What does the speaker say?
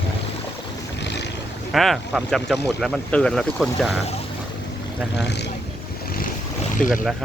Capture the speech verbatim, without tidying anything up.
อ่าความจำจะหมดแล้วมันเตือนแล้วทุกคนจ๋า นะฮะ เตือนแล้วฮะ